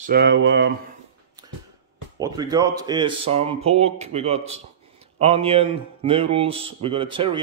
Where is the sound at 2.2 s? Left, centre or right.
Centre.